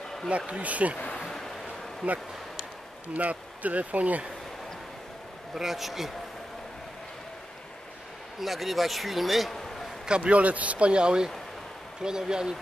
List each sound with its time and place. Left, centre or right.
0.5 s speech: right
0.9 s speech: left
2.0 s speech: right
5.5 s a man's voice: centre
8.4 s a man's voice: centre
10.2 s a man's voice: right; by 12.5 s centre